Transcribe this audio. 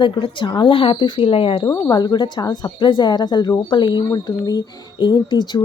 కూడా చాలా happy feel అయ్యారు. వాళ్ళు కూడా చాలా సర్ప్రైజ్ అయ్యారు. అసలు లోపల ఏముంటుంది, ఏంటి?